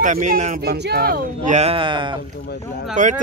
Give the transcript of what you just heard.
Kami ng bangka. Yeah. For